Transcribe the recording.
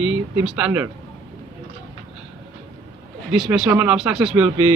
Team standard. This measurement of success will be